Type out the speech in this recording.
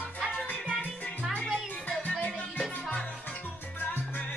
Actually, Daddy, my way is the way that you just taught me.